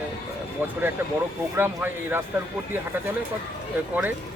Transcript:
বছরে একটা বড় প্রোগ্রাম হয়, এই রাস্তার উপর দিয়ে হাঁটাচলা করে।